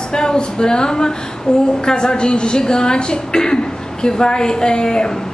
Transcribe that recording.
Os Brahma, o casalzinho de gigante, que vai.